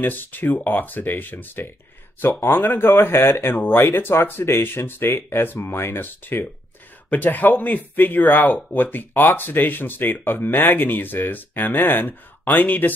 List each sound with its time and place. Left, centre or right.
0.0 s speech: left